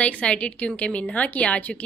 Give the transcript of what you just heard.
Excited क्योंकि मिन्हा की आ चुकी।